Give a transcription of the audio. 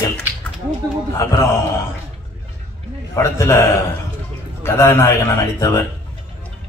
அப்புறம் படத்தில் கதாநாயகனாக நடித்தவர்.